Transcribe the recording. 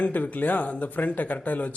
இருக்கு இல்லையா, அந்த ஃப்ரண்ட்டை கரெக்டாக இதில் வச்சு.